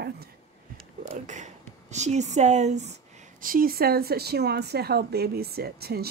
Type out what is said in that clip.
Look, she says that she wants to help babysit, and